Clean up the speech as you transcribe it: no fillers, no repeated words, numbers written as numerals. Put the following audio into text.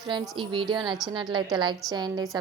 Friends, ఈ video నచ్చినట్లయితే like చేయండి.